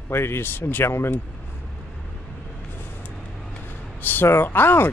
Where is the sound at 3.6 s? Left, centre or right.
Left.